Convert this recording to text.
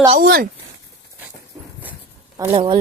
આવું હે ને. હલે.